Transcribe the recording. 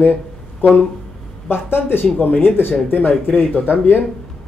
Con bastantes inconvenientes en el tema del crédito también.